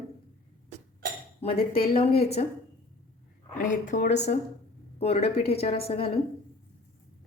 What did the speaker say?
मध्ये तेल लावून घ्यायचं आणि हे थोडंसं कोरडं पीठ ह्याच्यावर असं घालून.